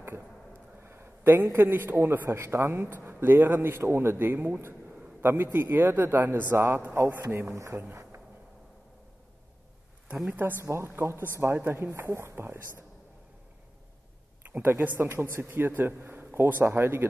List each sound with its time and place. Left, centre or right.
0.8 s a sound: right
1.5 s speech: right
7.9 s a sound: right
10.3 s speech: right
11.9 s speech: right
14.5 s speech: right